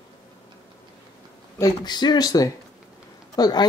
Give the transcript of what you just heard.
Like, seriously. Look, I